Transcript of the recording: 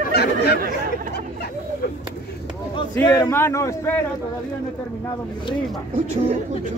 Sí, hermano, espera, todavía no he terminado mi rima.